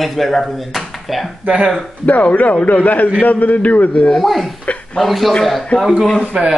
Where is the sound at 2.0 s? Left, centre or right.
Left.